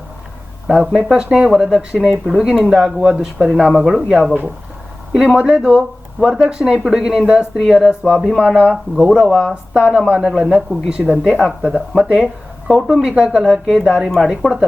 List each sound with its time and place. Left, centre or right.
0.7 s speech: centre
8.7 s speech: centre